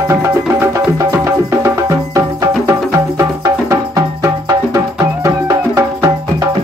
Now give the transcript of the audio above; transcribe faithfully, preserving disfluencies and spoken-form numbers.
(no speech)